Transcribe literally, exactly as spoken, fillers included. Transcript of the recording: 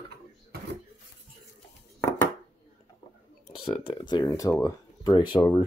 Set that there until the break's over.